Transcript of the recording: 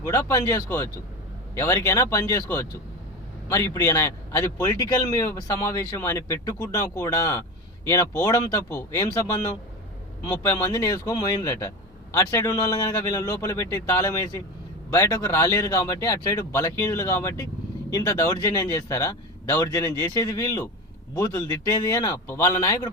కూడా పని చేసుకోవచ్చు, ఎవరికైనా పని చేసుకోవచ్చు. మరి ఇప్పుడు ఈయన అది పొలిటికల్ సమావేశం అని పెట్టుకున్నా కూడా ఈయన పోవడం తప్పు. ఏం సంబంధం? 30 మందిని వేసుకొని పోయినరట. అటు సైడ్ ఉన్న వాళ్ళని కనుక వీళ్ళని లోపల పెట్టి తాళం వేసి బయటకు రాలేరు కాబట్టి, అటు సైడ్ బలహీనులు కాబట్టి ఇంత దౌర్జన్యం చేస్తారా? దౌర్జన్యం చేసేది వీళ్ళు, బూతులు తిట్టేది అయినా వాళ్ళ నాయకుడు.